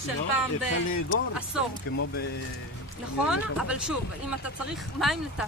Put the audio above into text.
של פעם בעשור. נכון, אבל שוב, אם אתה צריך מים.